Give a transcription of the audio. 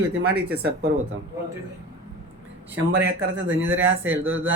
होती, माडीचे सप्पर होतं. 100 एकराचं धनी जरी असेल तर.